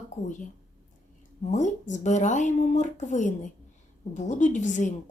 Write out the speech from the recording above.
Ми збираємо морквини, будуть взимку.